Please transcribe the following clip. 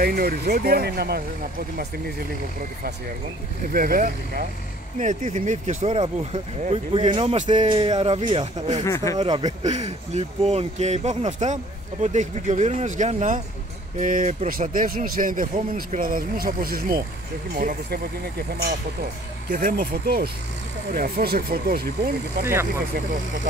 Είναι οριζόντια. Να πω ότι μας θυμίζει λίγο πρώτη φάση έργων. Βέβαια. Ναι, τι θυμήθηκες τώρα που γινόμαστε Αραβία. Άραβε. Λοιπόν, και υπάρχουν αυτά, από ό,τι έχει πει και ο Βύρωνας, για να προστατεύσουν σε ενδεχόμενους κραδασμούς από σεισμό. Και όχι μόνο, πιστεύω ότι είναι και θέμα φωτός. Και θέμα φωτός. Ωραία, φως εκ φωτός λοιπόν. Υπάρχει αντίθεση από το σκοτάδι.